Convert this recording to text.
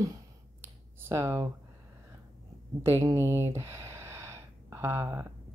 So they need